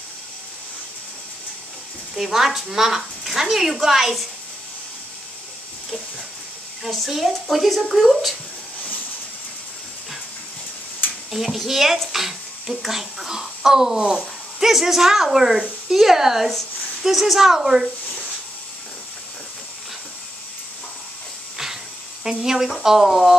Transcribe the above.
They want mama. Come here, you guys. I see it. Oh, he's so cute. Here he is. Big guy. Oh, this is Howard. Yes, this is Howard. And here we go. Oh.